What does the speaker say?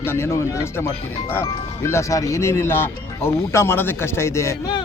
ನಾನು ಏನೋ ಒಂದು ವ್ಯವಸ್ಥೆ ಮಾಡ್ತೀನಿ ಅಂತ. ಇಲ್ಲ ಸರ್, ಏನೇನಿಲ್ಲ, ಅವ್ರು ಊಟ ಮಾಡೋದೇ ಕಷ್ಟ ಇದೆ.